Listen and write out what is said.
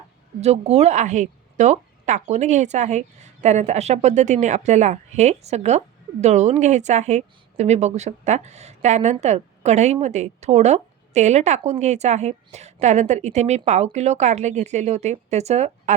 जो गूळ आहे तो टाकून घ्यायचा आहे. त्यानंतर अशा पद्धतीने आपल्याला हे सगळं दळून घ्यायचं आहे, तुम्ही बघू शकता. त्यानंतर कढईमध्ये थोडं तेल टाकून घ्यायचं आहे. त्यानंतर इथे मी पाव किलो कारले घेतलेले होते, त्याचं.